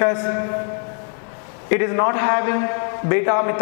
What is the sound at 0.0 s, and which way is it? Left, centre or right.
Speech, centre.